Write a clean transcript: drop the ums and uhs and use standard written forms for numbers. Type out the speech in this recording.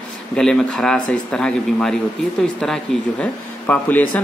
गले में खराश है, इस तरह की बीमारी होती है। तो इस तरह की जो है पॉपुलेशन।